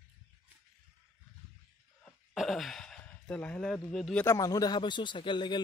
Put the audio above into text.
এতিয়া লাহে লাহে দুই এটা মানুহ দেখা পাইছোঁ চাইকেল তাইকেল।